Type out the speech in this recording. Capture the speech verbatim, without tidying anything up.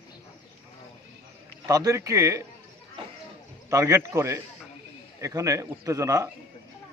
তাদেরকে টার্গেট করে এখানে উত্তেজনা।